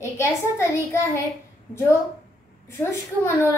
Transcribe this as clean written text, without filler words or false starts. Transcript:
एक ऐसा तरीका है जो शुष्क।